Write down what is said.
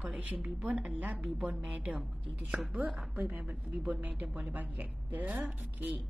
Collection Bibon adalah Bibon Madam. Okay, kita cuba apa yang Bibon Madam boleh bagi kat kita. Okey.